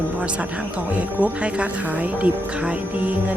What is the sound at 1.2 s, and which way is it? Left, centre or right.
Speech, centre.